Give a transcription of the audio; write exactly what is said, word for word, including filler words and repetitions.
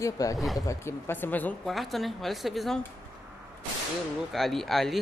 Aqui, aqui, aqui pra ser mais um quarto, né? Olha essa visão. Que louco. Ali, ali.